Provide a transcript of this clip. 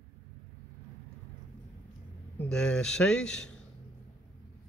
De 6.